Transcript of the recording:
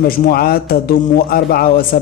مجموعة تضم 74.